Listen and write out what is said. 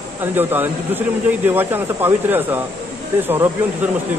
आनी देंवता. आनी दुसरी म्हणजे देवाचें हांगासर पावित्र्य आसा, ते सोरो पिवन थंयसर मस्ती.